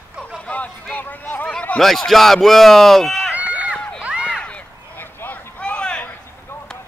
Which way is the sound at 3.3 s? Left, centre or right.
Right.